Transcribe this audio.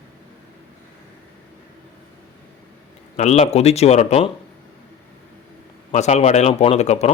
நல்லா கொதித்து வரட்டும். மசால் வாடையெல்லாம் போனதுக்கப்புறம்.